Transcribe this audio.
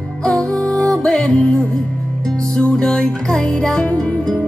Ở bên người dù đời cay đắng.